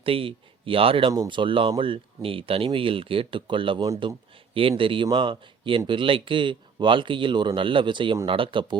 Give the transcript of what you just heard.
யாரிடமும் சொல்லாமல் நீ தனிமையில் கேட்டுக்கொள்ள வேண்டும். ஏன் தெரியுமா? என் பிள்ளைக்கு வாழ்க்கையில் ஒரு நல்ல விஷயம் நடக்கப்.